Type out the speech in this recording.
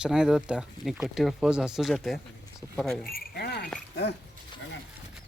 ಚೆನ್ನಾಗಿದೆ ಗೊತ್ತಾ? ನೀವು ಕೊಟ್ಟಿರೋ ಪೋಸ್ ಹಸು ಜೊತೆ ಸೂಪರ್ ಆಗಿದೆ.